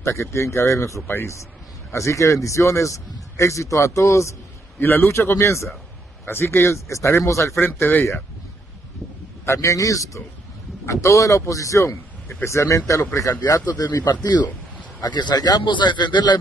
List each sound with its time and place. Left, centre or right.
0.0 s a man's voice: left
1.0 s speech: left
1.9 s a man's voice: left
4.7 s speech: left
7.5 s speech: left
9.5 s a man's voice: left
13.4 s speech: left
13.8 s speech: left
15.0 s speech: left